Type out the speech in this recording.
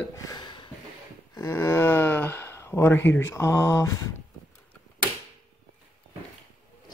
Water heater's off.